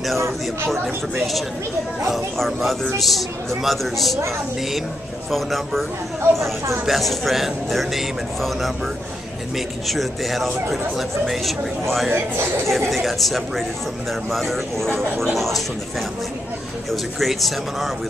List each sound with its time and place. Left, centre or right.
0.7 s speech: centre
5.3 s speech: centre
6.9 s speech: centre
9.8 s speech: centre
12.1 s speech: right
12.9 s speech: centre
16.9 s speech: centre